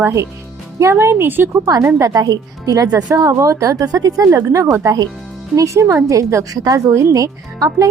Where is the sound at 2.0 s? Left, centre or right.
Right.